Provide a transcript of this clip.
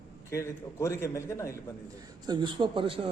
ಕೇಳಿದ ಕೋರಿಕೆ ಮೇಲೆಗೆ ನಾನು ಇಲ್ಲಿ ಬಂದಿದ್ದೇನೆ. ಸರ್, ವಿಶ್ವ.